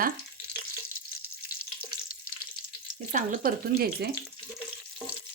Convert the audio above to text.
हे चांगलं परतून घ्यायचे.